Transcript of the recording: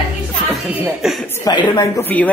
Spiderman को fever.